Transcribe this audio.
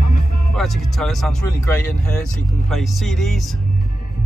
But as you can tell, it sounds really great in here, so you can play CDs.